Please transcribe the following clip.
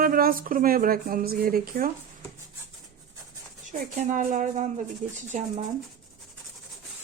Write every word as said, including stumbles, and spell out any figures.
Biraz kurumaya bırakmamız gerekiyor. Şöyle kenarlardan da bir geçeceğim ben.